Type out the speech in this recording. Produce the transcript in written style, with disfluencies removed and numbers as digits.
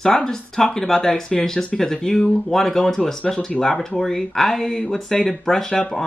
So I'm just talking about that experience just because if you want to go into a specialty laboratory, I would say to brush up